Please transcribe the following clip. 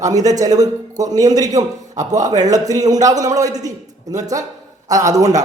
അമിത ചെലവ് നിയന്ത്രിക്കും. അപ്പോൾ ആ വെള്ളത്തിൽ ഉണ്ടാകും നമ്മളെ വൈദ്യുതി എന്ന് വെച്ചാൽ അതുകൊണ്ടാണ്.